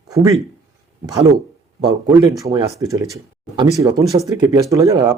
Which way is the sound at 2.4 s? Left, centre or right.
Centre.